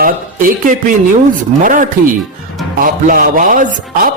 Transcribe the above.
AKP news Marathi, आपला आवाज.